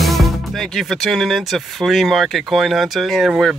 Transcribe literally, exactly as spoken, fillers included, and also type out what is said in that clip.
Thank you for tuning in to Flea Market Coin Hunters, and we're